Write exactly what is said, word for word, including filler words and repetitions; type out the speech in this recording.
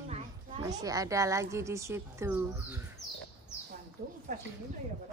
Masih ada lagi di situ.